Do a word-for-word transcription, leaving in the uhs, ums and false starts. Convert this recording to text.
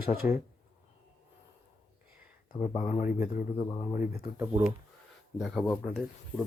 আছে। তারপর বাগান বাড়ির ভেতরে ঢুকে বাগান বাড়ির ভেতরটা পুরো দেখাবো আপনাদের পুরো।